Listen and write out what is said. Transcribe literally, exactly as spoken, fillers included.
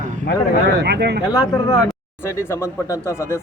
ಎಲ್ಲಾ ತರದ ಸೊಸೈಟಿಗೆ ಸಂಬಂಧಪಟ್ಟಂತ ಸದಸ್ಯ.